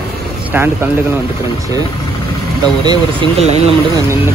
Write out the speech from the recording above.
Stand கல்லுகளும் வந்துட்டு இருந்துச்சு. இந்த ஒரே ஒரு சிங்கிள் லைனில் மட்டும் தான் நின்று.